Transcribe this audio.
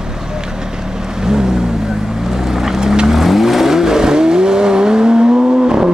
(no speech)